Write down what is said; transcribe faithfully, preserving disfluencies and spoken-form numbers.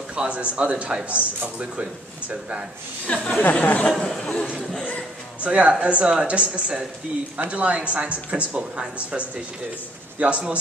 Causes other types of liquid to vanish. So yeah, as uh, Jessica said, the underlying scientific principle behind this presentation is the osmosis.